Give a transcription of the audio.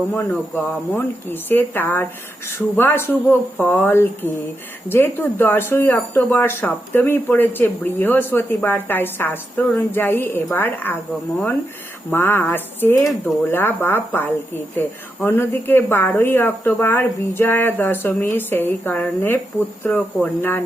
আগমন ও গমন কিসে, তার শুভাশুভ ফল কি? যেহেতু 10ই অক্টোবর সপ্তমী পড়েছে বৃহস্পতিবার, তাই শাস্ত্র অনুযায়ী এবার আগমন মা আসছে দোলা বা পালকিতে। অন্যদিকে 12ই অক্টোবর বিজয়া দশমী, সেই কারণে পুত্র কন্যা।